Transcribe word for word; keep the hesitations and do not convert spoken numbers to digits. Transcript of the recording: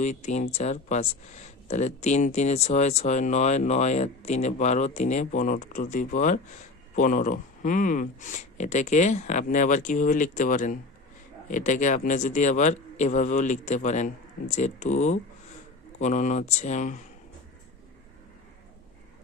দুই, তিন, চার, পাঁচ। তাহলে তিন তিনে ছয়, ছয় নয়, নয় আর তিনে বারো, তিনে পনেরো, টু the পাওয়ার পনেরো। হুম এটাকে আপনি আবার কিভাবে লিখতে পারেন? এটাকে আপনি যদি আবার এভাবেও লিখতে পারেন যে টু গুণন হচ্ছে।